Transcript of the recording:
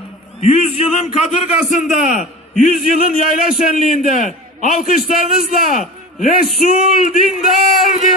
100 yılın kadırgasında, 100 yılın yayla şenliğinde alkışlarınızla Resul Dindar.